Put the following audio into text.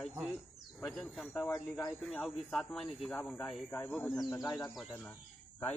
गायची पचन क्षमता वाढली. गाय तुम्ही अवघी 7 महिन्याची गाभण गाय आहे. गाय बघू शकता, गाय दाखवा त्यांना. गाय.